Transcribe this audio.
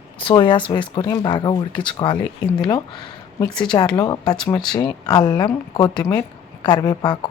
సోయాస్ వేసుకొని బాగా ఉడికించుకోవాలి. ఇందులో మిక్సీ జార్లో పచ్చిమిర్చి, అల్లం, కొత్తిమీర, కరివేపాకు.